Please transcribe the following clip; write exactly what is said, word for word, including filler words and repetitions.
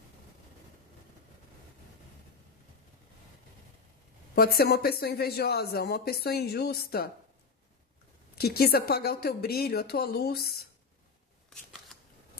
Pode ser uma pessoa invejosa, uma pessoa injusta, que quis apagar o teu brilho, a tua luz.